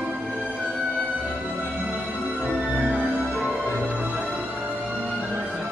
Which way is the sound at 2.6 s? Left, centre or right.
Right.